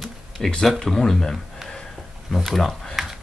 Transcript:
Exactement le même. Donc voilà.